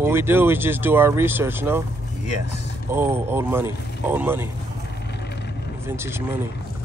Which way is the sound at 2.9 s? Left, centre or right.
Centre.